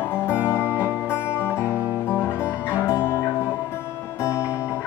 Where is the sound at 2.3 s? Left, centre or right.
Left.